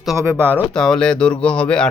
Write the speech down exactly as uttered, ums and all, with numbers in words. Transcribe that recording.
হবে বারো, তাহলে দৈর্ঘ্য হবে।